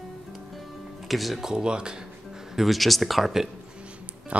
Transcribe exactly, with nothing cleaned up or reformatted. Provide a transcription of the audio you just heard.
Gives it a cool look. It was just the carpet.